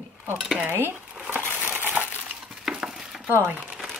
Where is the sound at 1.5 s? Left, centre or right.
Right.